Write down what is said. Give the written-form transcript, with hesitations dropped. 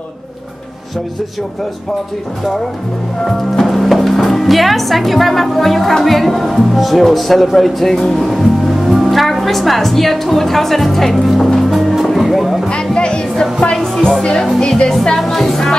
So is this your first party, Dara? Yes, thank you very much for you coming. So you're celebrating Christmas, year 2010. And that is the spicy soup. Is the salmon.